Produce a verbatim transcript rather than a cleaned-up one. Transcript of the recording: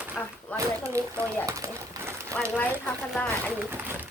อ่ะวางไว้ตรงนี้ตัวใหญ่ วางไว้ทับกันได้อันนี้